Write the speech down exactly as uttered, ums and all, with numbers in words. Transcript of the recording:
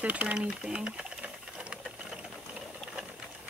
It or anything.